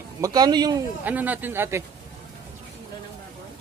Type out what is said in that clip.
Magkano yung ano natin, ate? Kilo ng baboy?